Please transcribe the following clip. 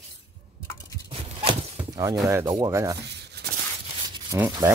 Đó, như đây là đủ rồi cả nhà. Ừ, bẻ.